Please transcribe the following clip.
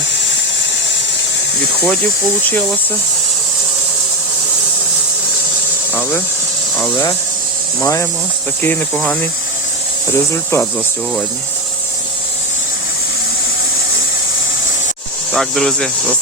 Відходів вийшло. Але маємо ось такий непоганий результат за сьогодні. Так, друзі,